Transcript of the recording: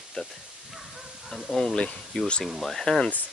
That I'm only using my hands.